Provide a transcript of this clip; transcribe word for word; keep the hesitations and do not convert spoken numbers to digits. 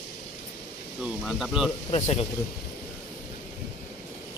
Tuh, mantap, Lur. Kresek, Bro.